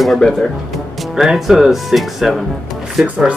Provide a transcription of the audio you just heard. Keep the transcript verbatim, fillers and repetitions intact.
Or better? Right, it's a six, seven. Six or